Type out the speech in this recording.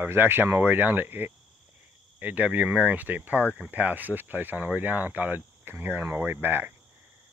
I was actually on my way down to A.W. Marion State Park and passed this place on the way down. I thought I'd come here on my way back.